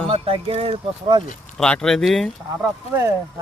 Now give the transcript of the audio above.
తగ్గేది పుష్పరాజు. ట్రాక్టర్ ఏది? ట్రాక్టర్ వస్తుంది.